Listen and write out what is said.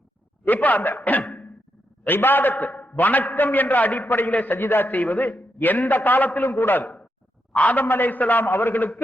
இப்ப அந்த இபாதத் வணக்கம் என்ற அடிப்படையிலே சஜிதா செய்வது எந்த காலத்திலும் கூடாது. ஆதம் அலைஹிஸ்ஸலாம் அவர்களுக்கு.